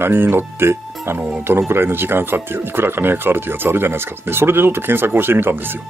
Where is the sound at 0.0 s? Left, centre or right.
Right.